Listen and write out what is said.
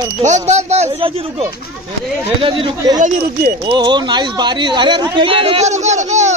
बस बस बस। तेजा जी रुको, तेजा जी रुकिए, तेजा जी रुकिए। ओ हो नाइस बारिश। अरे रुकिए, रुको रुको रुको।